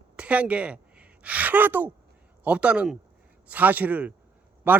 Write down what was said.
태양계 하나도 없다는 사실을.